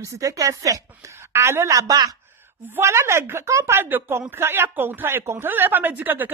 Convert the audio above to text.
Publicité qu'elle fait. Allez là-bas. Voilà, quand on parle de contrat, il y a contrat et contrat. Vous n'allez pas me dire que quelqu'un